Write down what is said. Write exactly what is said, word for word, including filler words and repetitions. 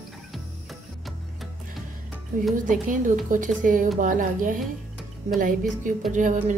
Views देखें, दूध को अच्छे से उबाल आ गया है। मलाई भी इसके ऊपर जो है वो।